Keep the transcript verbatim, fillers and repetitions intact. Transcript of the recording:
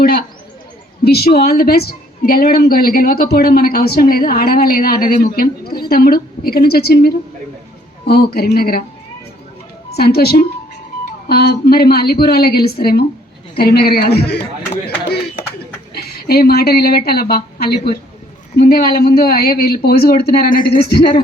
కూడా wish you all the best. గెలవడం గెల- గెలవకపోవడం మనకు అవసరం లేదు, ఆడావా లేదా అన్నదే ముఖ్యం కదా తమ్ముడు. ఎక్కడి నుంచి వచ్చింది మీరు? ఓ, కరీంనగరా, సంతోషం. ఆ, మరి మా అల్లిపూర్ వాళ్ళే గెలుస్తారేమో, కరీంనగర్ కాదు. ఏ మాట నిలబెట్టాలబ్బా అల్లిపూర్. ముందే వాళ్ళ ముందు అయ్యే వీళ్ళు పోజు కొడుతున్నారు అన్నట్టు చూస్తున్నారు.